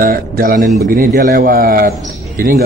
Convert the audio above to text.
Jalanin begini dia lewat. Ini nggak.